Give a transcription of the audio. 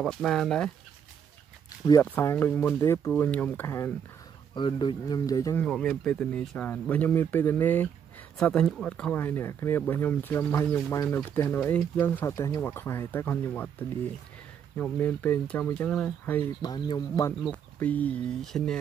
អត់បានដែរ វាអត់សាងដូចមុនទេ ព្រោះខ្ញុំខានដូចខ្ញុំនិយាយចឹង ខ្ញុំអត់មានពេលទំនេរច្រើន។ បើខ្ញុំមានពេលទំនេរ សត្វតែខ្ញុំអត់ខ្វាយអ្នកគ្នា។ បើខ្ញុំចាំហើយខ្ញុំបាននៅផ្ទះនៅអីចឹង សត្វតែខ្ញុំអត់ខ្វាយ តែគាត់ខ្ញុំអត់ទៅខ្ញុំមានពេលចាំអញ្ចឹងណា ហើយបានខ្ញុំបាត់មុខពី channel។